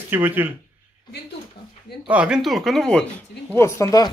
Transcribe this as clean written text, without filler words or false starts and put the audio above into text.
Опрыскиватель. Вентурка. А, вентурка, ну вот. Извините, вентурка. Вот стандарт.